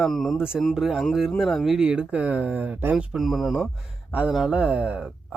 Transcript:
நான் வந்து சென்று அங்கே இருந்து நான் வீடியோ எடுக்க டைம் ஸ்பெண்ட் பண்ணணும். அதனால்.